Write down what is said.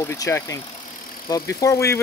We'll be checking. But before we